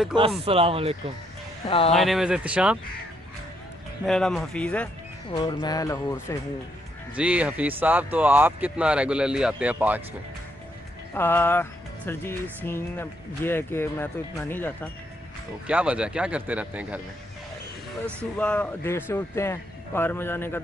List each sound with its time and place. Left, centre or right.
0.5 s speech: right
1.7 s speech: left
2.0 s speech: centre
4.0 s speech: centre
5.3 s speech: centre
7.2 s speech: centre
11.1 s speech: centre
15.6 s speech: centre
18.0 s speech: centre